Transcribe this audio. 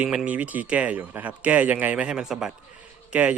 มันมีวิธีแก้อยู่นะครับ แก้ยังไงไม่ให้มันสะบัด แก้